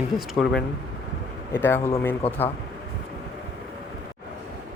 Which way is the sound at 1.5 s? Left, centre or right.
Centre.